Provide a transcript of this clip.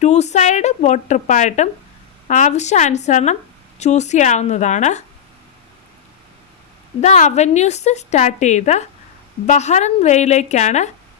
To side boat ട്രിപ്പായിട്ടും ആവശ്യാനുസരണം choose ചെയ്യാവുന്നതാണ്. The avenues start ചെയ്ത് ബഹ്റൈൻ വേയിലേക്കാണ്.